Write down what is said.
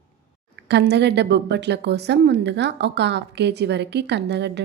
కందగడ్డ బొబ్బట్ల కోసం ముందుగా ఒక హాఫ్ కేజీ వరకు కందగడ్డ.